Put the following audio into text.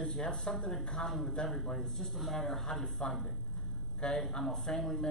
You have something in common with everybody. It's just a matter of how do you find it. Okay, I'm a family man.